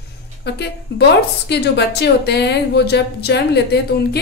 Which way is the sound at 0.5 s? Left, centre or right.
Left.